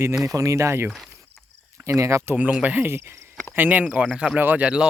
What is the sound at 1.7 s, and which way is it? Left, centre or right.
Speech, right.